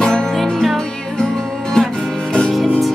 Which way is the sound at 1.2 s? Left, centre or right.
Centre.